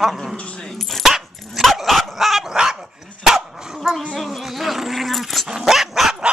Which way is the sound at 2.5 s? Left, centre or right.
Centre.